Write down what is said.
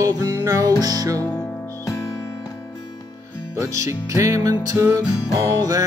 Over no shows, but she came and took all that.